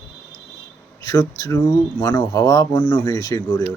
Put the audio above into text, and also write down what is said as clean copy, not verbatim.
শত্রু মনোভাবাপন্ন হয়ে সে গড়ে ওঠে।